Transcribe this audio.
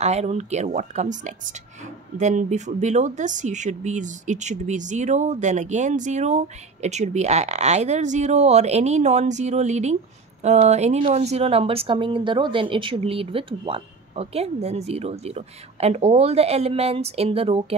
I don't care what comes next. Then below this it should be 0, then again 0. It should be either 0 or any non-zero leading, any non-zero numbers coming in the row, then it should lead with 1. Okay, then 0 0, and all the elements in the row